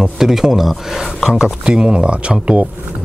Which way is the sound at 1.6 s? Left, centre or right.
Right.